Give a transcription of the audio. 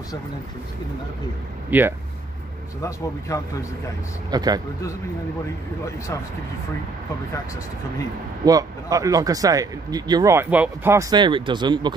7 entrance in and out of here. Yeah. So that's why we can't close the gates. Okay. But it doesn't mean anybody like yourself gives you free public access to come in. Well, like I say, you're right. Well, past there it doesn't, because